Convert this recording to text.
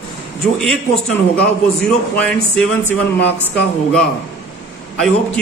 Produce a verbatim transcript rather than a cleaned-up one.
जो एक क्वेश्चन होगा वो zero point seven seven marks का होगा। I hope कि।